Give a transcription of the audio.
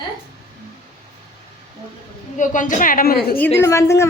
இங்கே கொஞ்சமாக இடம் இருக்குது. இதில் வந்துங்க.